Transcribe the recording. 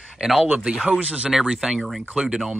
And all of the hoses and everything are included on